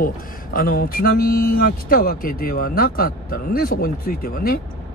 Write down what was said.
津波が来たわけではなかったので、そこについてはね。